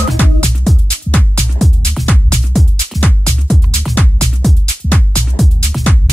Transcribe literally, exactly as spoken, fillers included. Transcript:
(no speech)